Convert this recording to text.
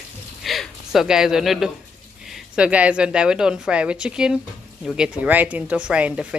So guys, when we do, so guys, when that we done fry with chicken, you get it right into frying the.